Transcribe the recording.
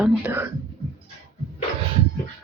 Доглянутих.